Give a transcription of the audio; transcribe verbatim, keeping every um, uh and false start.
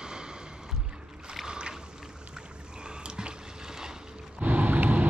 (no speech)